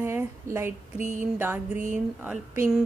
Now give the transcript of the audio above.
है, light green, dark green और pink.